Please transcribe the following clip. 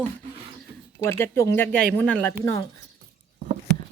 กวดยักยงยักใหญ่หมู่นั่นล่ะพี่น้อง